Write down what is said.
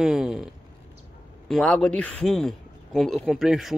Uma água de fumo. Eu comprei fumo.